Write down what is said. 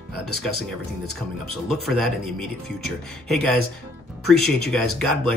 discussing everything that's coming up. So look for that in the immediate future. Hey guys, appreciate you guys. God bless.